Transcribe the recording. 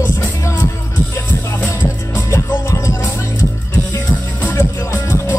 Je třeba vědět, jakou máme roli, jinak budeme dělat.